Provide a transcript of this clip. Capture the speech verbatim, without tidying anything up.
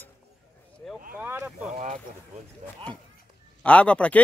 Você é o cara, Tony. Água depois, né? Água pra quem?